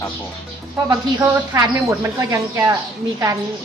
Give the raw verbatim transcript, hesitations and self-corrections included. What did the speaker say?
ครับผม เพราะบางทีเขาทานไม่หมดมันก็ยังจะมีการ